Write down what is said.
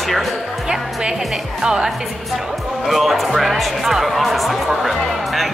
Here? Yep, where can they? Oh, a physical store? Well, it's a branch. It's like an office, like corporate. And